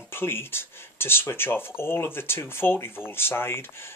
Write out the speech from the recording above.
Complete to switch off all of the 240 volt side.